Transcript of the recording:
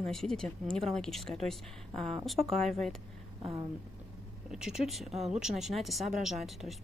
Видите, неврологическая, то есть успокаивает, чуть-чуть лучше начинаете соображать, то есть.